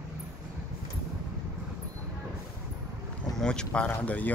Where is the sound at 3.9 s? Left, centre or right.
Centre.